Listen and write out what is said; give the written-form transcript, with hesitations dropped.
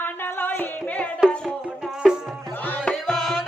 వానలో ఈ మేడలోన.